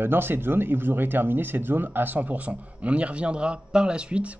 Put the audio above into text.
dans cette zone et vous aurez terminé cette zone à 100%. On y reviendra par la suite.